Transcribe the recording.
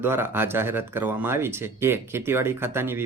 દ્વારા આ જાહેરાત કરવામાં આવી છે કે ખેતીવાડી ખાતાની.